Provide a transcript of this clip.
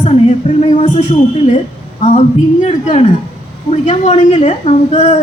April May മാസം ഷൂട്ടിൽ അവിഞ്ഞെടുക്കുകയാണ്. കുളിക്കാൻ പോകണമെങ്കിൽ നമുക്ക്.